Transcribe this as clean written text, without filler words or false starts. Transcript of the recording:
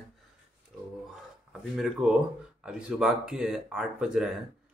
तो अभी मेरे को अभी सुबह के 8 बज रहे हैं।